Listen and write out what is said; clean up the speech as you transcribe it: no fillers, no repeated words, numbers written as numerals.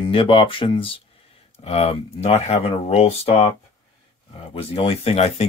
Nib options, not having a roll stop was the only thing I think.